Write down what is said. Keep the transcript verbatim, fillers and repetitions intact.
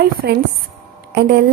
Hi friends, എന്റെ.